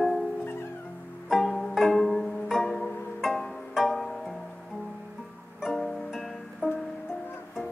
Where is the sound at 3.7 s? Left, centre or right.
Centre.